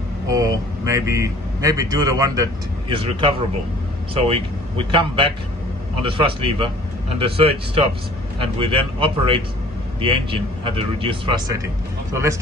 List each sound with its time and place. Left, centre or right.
0.3 s speech: centre
4.7 s speech: centre